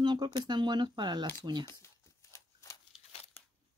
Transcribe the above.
No creo que estén buenos para las uñas.